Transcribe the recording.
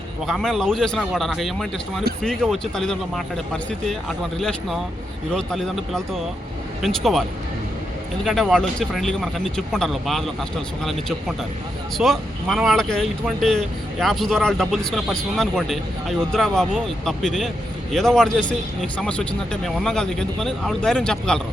ఒక అమ్మాయిని లవ్ చేసినా కూడా నాకు ఈ అమ్మాయి అంటే ఇష్టం అని ఫ్రీగా వచ్చి తల్లిదండ్రులు మాట్లాడే పరిస్థితి, అటువంటి రిలేషన్ ఈరోజు తల్లిదండ్రులు పిల్లలతో పెంచుకోవాలి. ఎందుకంటే వాళ్ళు వచ్చి ఫ్రెండ్లీగా మనకు అన్ని చెప్పుకుంటారు, వాళ్ళ బాధలు, కష్టాలు, సుఖాలు అన్నీ చెప్పుకుంటారు. సో మన వాళ్ళకి ఇటువంటి యాప్స్ ద్వారా వాళ్ళు డబ్బులు తీసుకునే పరిస్థితి ఉందనుకోండి, అవి వద్దురా బాబు, ఇది తప్పిది, ఏదో వాడు చేసి నీకు సమస్య వచ్చిందంటే మేము ఉన్నాం కదా నీకు ఎందుకని వాళ్ళు ధైర్యం చెప్పగలరు.